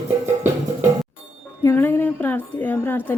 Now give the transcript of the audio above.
ഞങ്ങളിങ്ങനെ പ്രാർത്ഥന.